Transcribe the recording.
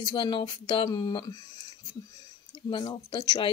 Is one of the choice.